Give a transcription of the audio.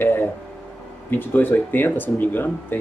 2280, se não me engano, tem.